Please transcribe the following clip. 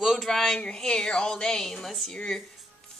Blow drying your hair all day unless you're